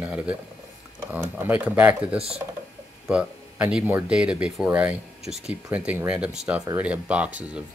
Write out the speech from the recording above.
Out of it. I might come back to this, but I need more data before I just keep printing random stuff. I already have boxes of